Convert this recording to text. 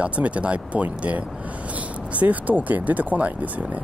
集めてないっぽいんで、政府統計に出てこないんですよね。